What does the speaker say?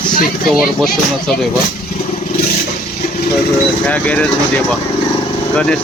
Seat cover बसवणं चालू आहे बा. तर ह्या गॅरेजमध्ये बा गणेश.